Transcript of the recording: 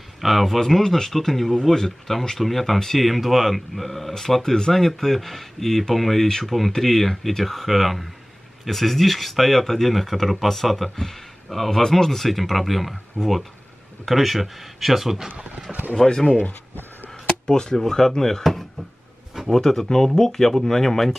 Возможно, что-то не вывозит, потому что у меня там все M2 слоты заняты, и, по-моему, еще, по-моему, 3 этих SSD-шки стоят отдельных, которые по SATA. Возможно, с этим проблемы. Вот. Короче, сейчас вот возьму после выходных вот этот ноутбук, я буду на нем монтировать.